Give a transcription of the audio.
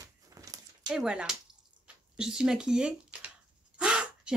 Et voilà, je suis maquillée. Ah, j'ai